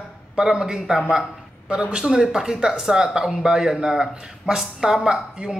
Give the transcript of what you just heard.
Para maging tama. Para gusto nila ipakita sa taong bayan na mas tama yung